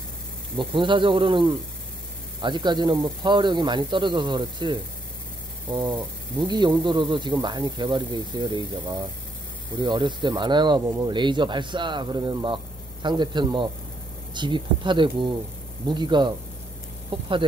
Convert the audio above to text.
뭐 군사적으로는 아직까지는 뭐 파워력이 많이 떨어져서 그렇지, 무기 용도로도 지금 많이 개발이 돼 있어요, 레이저가. 우리 어렸을 때 만화영화 보면 레이저 발사 그러면 막 상대편 뭐 집이 폭파되고 무기가 폭파되고.